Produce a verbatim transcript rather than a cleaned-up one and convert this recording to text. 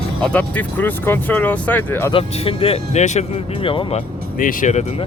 Adaptif cruise kontrol olsaydı, adaptifin de ne yaşadığını bilmiyorum ama ne işe yaradığını.